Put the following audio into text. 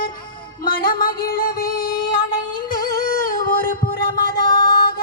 மனமகிழவே அணைந்து ஒரு புறமதாக.